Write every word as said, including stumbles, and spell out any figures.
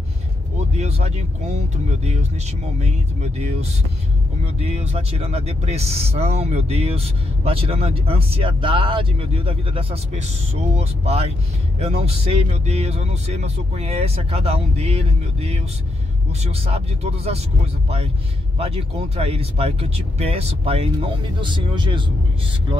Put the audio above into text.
Oh Deus, vá de encontro, meu Deus, neste momento, meu Deus. Oh meu Deus, vá tirando a depressão, meu Deus. Vá tirando a ansiedade, meu Deus, da vida dessas pessoas, Pai. Eu não sei, meu Deus, eu não sei, mas o Senhor conhece a cada um deles, meu Deus. O Senhor sabe de todas as coisas, Pai. Vá de encontro a eles, Pai, que eu te peço, Pai, em nome do Senhor Jesus. Glória.